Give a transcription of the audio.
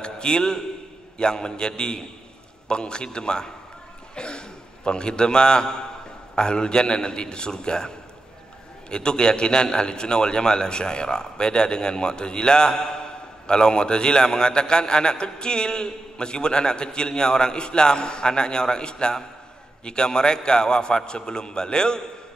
Kecil yang menjadi pengkhidmah ahlul jannah nanti di surga. Itu keyakinan Ahli Sunnah wal Jamaah Asy'ariyah. Beda dengan Mu'tazilah. Kalau Mu'tazilah mengatakan anak kecil, meskipun anak kecilnya orang Islam, anaknya orang Islam, jika mereka wafat sebelum baligh,